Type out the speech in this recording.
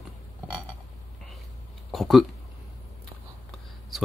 コク。そ